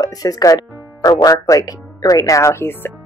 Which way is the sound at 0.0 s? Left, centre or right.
Left.